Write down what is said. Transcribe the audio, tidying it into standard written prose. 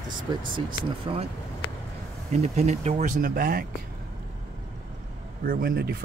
The split seats in the front, independent doors in the back, rear window defrost.